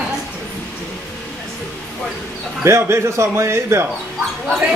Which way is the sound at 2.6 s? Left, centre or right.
Right.